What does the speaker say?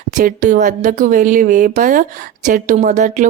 చెట్టు వద్దకు వెళ్ళి వేప చెట్టు మొదట్లో.